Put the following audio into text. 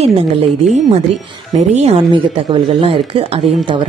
எண்ணங்கள்ல இதே மாதிரி நிறைய ஆன்மீக தகவல்கள்லாம் இருக்கு. அதையும் தவற.